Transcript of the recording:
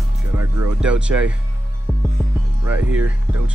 Got our girl Dolce right here. Dolce.